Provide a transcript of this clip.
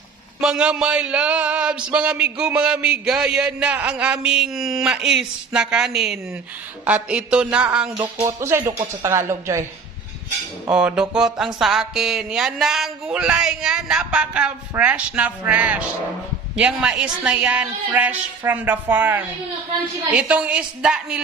Mga my loves, mga amigo, mga amiga, yan na ang aming mais na kanin. At ito na ang dukot. Unsay dukot sa Tagalog, Joy? Oh, dukot ang sa akin. Yan na ang gulay nga. Napaka-fresh na fresh. Yang mais na yan, fresh from the farm. Itong isda nila.